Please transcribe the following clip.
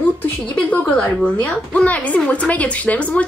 Mute tuşu gibi logolar bulunuyor. Bunlar bizim multimedya tuşlarımız.